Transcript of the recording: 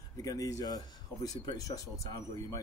Again, these are obviously pretty stressful times where you might